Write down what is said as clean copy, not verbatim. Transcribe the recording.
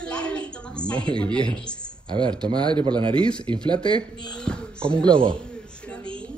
Muy bien. A ver, toma aire por la nariz, inflate como un globo.